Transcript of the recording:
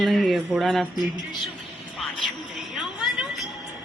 નહીં, એ ભોળાનાથની.